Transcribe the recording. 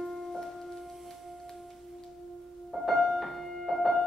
(no speech)